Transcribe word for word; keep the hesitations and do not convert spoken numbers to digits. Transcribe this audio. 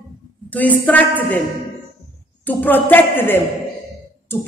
To instruct them, to protect them.